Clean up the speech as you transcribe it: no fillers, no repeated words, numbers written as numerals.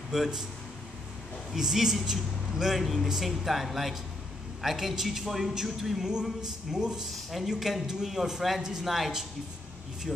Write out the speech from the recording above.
But it's easy to learn in the same time. Like I can teach for you 2-3 moves, and you can do in your friend this night if your